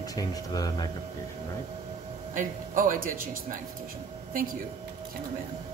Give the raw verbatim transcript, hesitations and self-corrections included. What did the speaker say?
You changed the magnification, right? I oh, I did change the magnification. Thank you, cameraman.